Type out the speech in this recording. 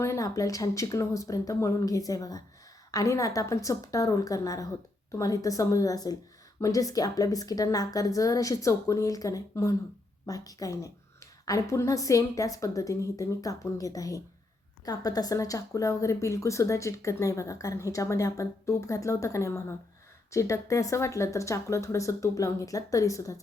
ना आपल्याला छान चिकनं होसपर्यंत मळून घ्यायचं आहे बघा. आणि ना आता आपण चपटा रोल करणार आहोत. तुम्हाला इथं समजत असेल, म्हणजेच की आपल्या बिस्किटांना आकार जर अशी चौकोन येईल का नाही म्हणून, बाकी काही नाही. आणि पुन्हा सेम त्याच पद्धतीने इथं मी कापून घेत आहे. कापत असताना चाकूला वगैरे बिलकुलसुद्धा चिटकत नाही बघा, कारण ह्याच्यामध्ये आपण तूप घातलं होतं का नाही म्हणून चिटकते असं वाटलं तर चाकूला थोडंसं तूप लावून घेतलं तरीसुद्धा.